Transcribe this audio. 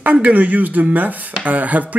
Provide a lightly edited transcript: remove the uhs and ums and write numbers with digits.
I'm gonna use the math I have